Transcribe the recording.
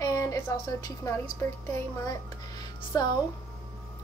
And it's also Chief Naughty's birthday month, so.